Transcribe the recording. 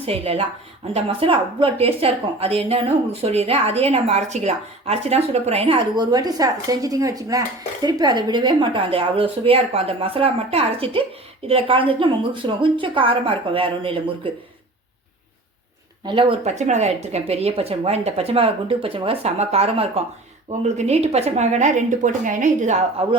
சைட்லலாம் அந்த மசாலா அவ்வளோ டேஸ்ட்டாக இருக்கும். அது என்னன்னு உங்களுக்கு சொல்லிடுறேன். அதையே நம்ம அரைச்சிக்கலாம். அரைச்சி தான் சுட போகிறோம். ஏன்னா அது ஒரு வாட்டி செஞ்சிட்டிங்கன்னு வச்சுக்கலாம், திருப்பி அதை விடவே மாட்டோம். அது அவ்வளோ சுவையாக இருக்கும். அந்த மசாலா மட்டும் அரைச்சிட்டு இதில் கலந்துட்டு நம்ம முறுக்கு சுடுவோம். கொஞ்சம் காரமாக இருக்கும், வேறு ஒன்றும் இல்லை. முறுக்கு நல்லா ஒரு பச்சை மிளகாய் எடுத்துருக்கேன், பெரிய பச்சை மிளகாய். இந்த பச்சை மிளகாய் குண்டு பச்சை மிளகாய் செம காரமாக இருக்கும். உங்களுக்கு நீட்டு பச்சை மிளகாய்னா 2 போட்டுங்க. ஏன்னா இது அவ்வளோ.